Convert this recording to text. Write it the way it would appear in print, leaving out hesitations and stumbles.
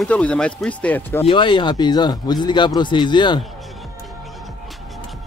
Muita luz, é mais por estética. E eu aí, rapaz, ó, vou desligar pra vocês verem, ó.